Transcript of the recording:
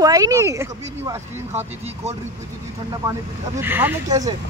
हुआ ही नहीं। कभी नहीं आइसक्रीम खाती थी, कोल्ड ड्रिंक पीती थी, ठंडा पानी पीती थी, अभी जुकाम लग कैसे?